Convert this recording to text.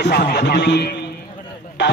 साथ यानी कि।